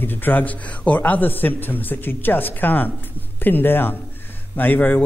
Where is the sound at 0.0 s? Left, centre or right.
Left.